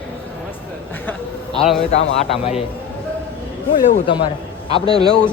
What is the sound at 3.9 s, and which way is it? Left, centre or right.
Speech, centre.